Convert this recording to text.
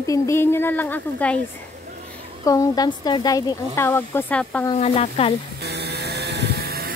Intindihin nyo na lang ako guys kung dumpster diving ang tawag ko sa pangangalakal.